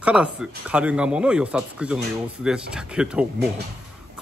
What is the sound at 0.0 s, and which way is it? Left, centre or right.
Speech, centre.